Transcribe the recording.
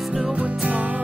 No one.